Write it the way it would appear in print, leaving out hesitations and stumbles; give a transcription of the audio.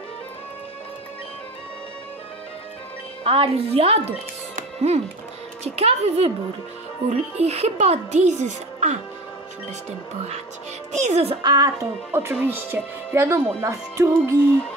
Ariados. Ciekawy wybór. I chyba Dizis A sobie z tym poradzi. Dizis A to oczywiście, wiadomo, nasz drugi.